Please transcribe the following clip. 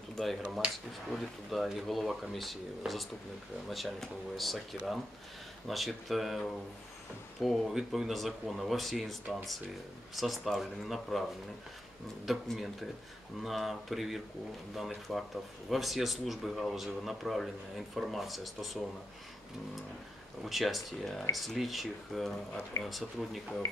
Туда і громадськість входить, туди і голова комісії, заступник начальника УВС Сакіран. Значить, по відповідно закону во всі інстанції составлены, направлены документи на перевірку даних фактів. Во всі служби галузеві направлена інформація стосовно участия слідчих, сотрудников.